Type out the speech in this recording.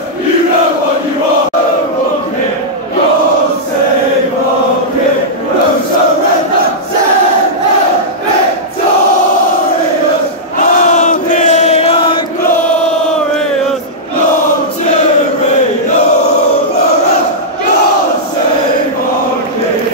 You know what you are. God save our King. No surrender. Send them victorious. Happy and glorious. Long to reign over us. God save our King.